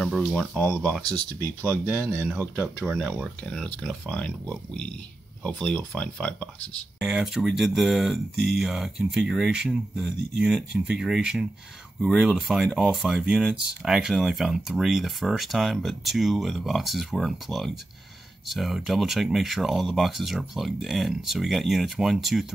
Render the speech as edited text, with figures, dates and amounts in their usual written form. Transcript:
Remember, we want all the boxes to be plugged in and hooked up to our network, and it's going to find what we, hopefully you'll find 5 boxes. After we did the configuration, the unit configuration, we were able to find all 5 units. I actually only found 3 the first time, but 2 of the boxes weren't plugged. So double check, make sure all the boxes are plugged in. So we got units 1, 2,